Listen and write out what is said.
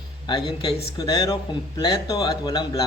Ayon kay Escudero, kumpleto at walang